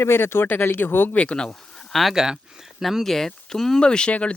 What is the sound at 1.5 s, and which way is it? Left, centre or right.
Speech, centre.